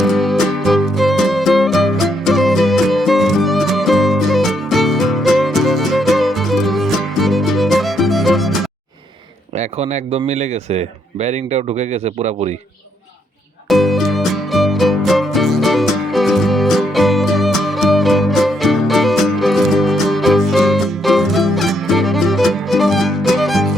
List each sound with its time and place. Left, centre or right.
0.0 s music: centre
9.6 s speech: right
13.7 s music: centre